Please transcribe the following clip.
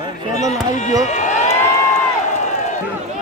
सरलाई लाग्यो।